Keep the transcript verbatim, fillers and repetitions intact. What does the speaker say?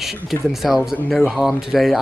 Did themselves no harm today.